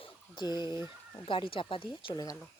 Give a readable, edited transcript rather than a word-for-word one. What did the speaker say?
যে গাড়ি চাপা দিয়ে চলে গেল।